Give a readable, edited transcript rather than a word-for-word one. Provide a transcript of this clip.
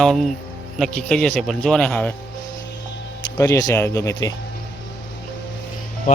નક્કી કરીએ છીએ, પણ જો ને હવે કરીએ છીએ હવે ગમે તે.